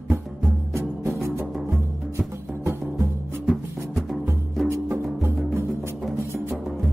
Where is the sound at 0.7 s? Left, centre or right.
Right.